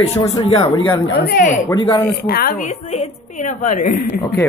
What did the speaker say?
Show us what you got. What do you got on the spoon? What do you got on the spoon? Obviously, it's peanut butter. Okay,